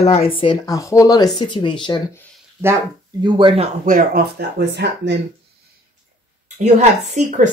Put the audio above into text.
Realizing a whole lot of situation that you were not aware of that was happening. You have secrecy.